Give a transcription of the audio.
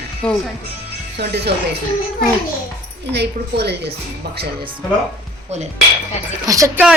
సొంటి సోప్ వేసిన. ఇంకా ఇప్పుడు పోలేలు చేస్తున్నాం, భక్ష్యాలు చేస్తున్నాం, పోలేలు. ఫస్ట్.